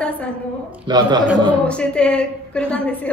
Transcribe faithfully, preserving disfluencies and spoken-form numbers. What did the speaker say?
ターさんのところを教えてくれたんですよ。